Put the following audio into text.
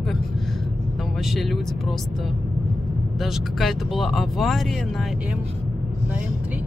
Там вообще люди просто... Даже какая-то была авария на М3.